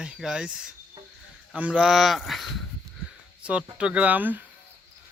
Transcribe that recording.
Guys, আমরা চট্টগ্রাম।